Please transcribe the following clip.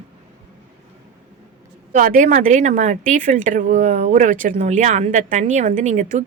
so அதே மாதிரி நம்ம டீ ஃபில்டர் ஊற வச்சுருந்தோம் இல்லையா, அந்த தண்ணியை வந்து நீங்கள் தூக்கி